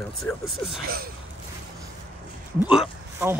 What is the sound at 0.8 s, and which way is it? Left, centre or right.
Speech, right.